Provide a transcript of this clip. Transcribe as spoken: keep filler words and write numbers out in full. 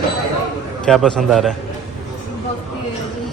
क्या पसंद आ रहा है?